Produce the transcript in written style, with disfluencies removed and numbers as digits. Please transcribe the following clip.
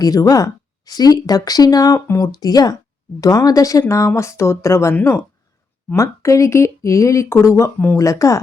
ಶ್ರೀ ದಕ್ಷಿಣಾಮೂರ್ತಿಯ ದ್ವಾದಶ ನಾಮ ಸ್ತೋತ್ರವನ್ನು ಮಕ್ಕಳಿಗೆ ಹೇಳಿಕೊಡುವ ಮೂಲಕ.